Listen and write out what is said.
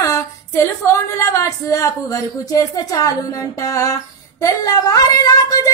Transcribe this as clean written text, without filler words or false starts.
Cell ఫోనుల WhatsApp వరకు చేస్తే చాలునంట. తెల్లవారిదాకా.